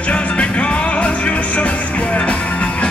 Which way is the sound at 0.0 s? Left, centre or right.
Left.